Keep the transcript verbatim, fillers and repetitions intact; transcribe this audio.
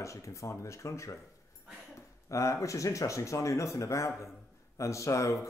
You can find in this country, uh, which is interesting because I knew nothing about them. And so, of